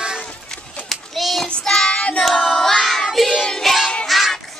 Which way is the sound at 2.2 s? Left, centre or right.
Centre.